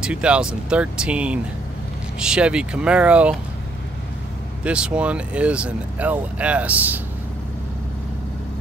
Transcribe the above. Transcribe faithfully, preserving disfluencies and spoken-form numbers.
two thousand thirteen Chevy Camaro. This one is an L S.